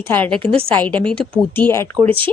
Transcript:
থালাটা কিন্তু সাইডে আমি কিন্তু পুঁতি অ্যাড করেছি।